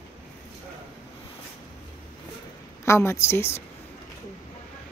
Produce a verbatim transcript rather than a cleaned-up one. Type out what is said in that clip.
How much this?